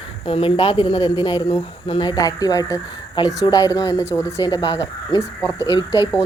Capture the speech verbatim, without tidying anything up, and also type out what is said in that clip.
മിണ്ടാതിരുന്നത് എന്തിനായിരുന്നു, നന്നായിട്ട് ആക്റ്റീവായിട്ട് കളിച്ചുകൂടായിരുന്നോ എന്ന് ചോദിച്ചതിന്റെ ഭാഗം, മീൻസ് പുറത്ത് എവിക്റ്റായി പോകുന്ന.